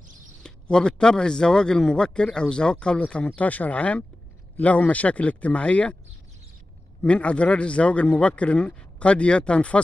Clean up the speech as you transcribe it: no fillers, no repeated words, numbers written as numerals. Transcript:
وبالطبع الزواج المبكر أو الزواج قبل 18 عام له مشاكل اجتماعية. من أضرار الزواج المبكر قد تنفصل.